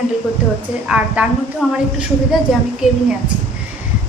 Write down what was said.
Handle করতে হচ্ছে। আর তার মধ্যেও আমার একটু সুবিধা যে আমি কেবিনে আছি।